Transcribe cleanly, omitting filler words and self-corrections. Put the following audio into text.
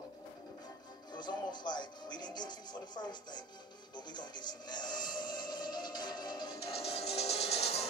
It was almost like, we didn't get you for the first thing, but we gonna get you now.